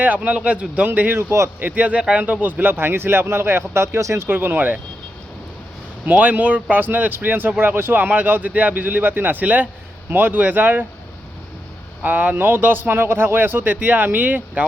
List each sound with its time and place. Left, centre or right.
0.0 s a man's voice: right
0.9 s a man's voice: right
4.3 s a man's voice: right
6.1 s speech: right
12.0 s speech: right